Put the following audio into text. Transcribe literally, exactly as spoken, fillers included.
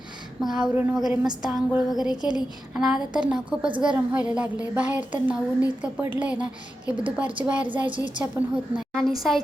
मग आवरून वगैरे मस्त आंघोळ वगैरे केली आणि आता तर ना खूपच गरम व्हायला लागलं आहे बाहेर. तर ना ऊन इतकं पडलं आहे ना की दुपारची बाहेर जायची इच्छा पण होत नाही. आणि साई.